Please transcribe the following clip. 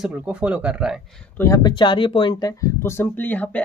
Rule को follow कर रहा है। तो यहाँ पे चार ही पॉइंट है, तो सिंपली यहाँ पे।